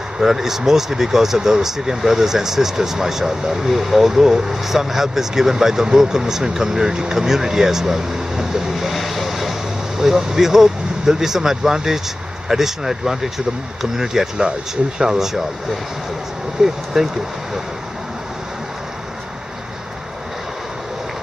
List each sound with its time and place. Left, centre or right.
0.2 s speech: centre